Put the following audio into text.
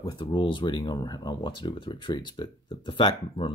With the rules reading on what to do with retreats, but the fact